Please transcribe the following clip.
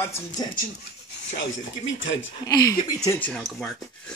Want some attention? Charlie said, give me attention. Give me attention, Uncle Mark.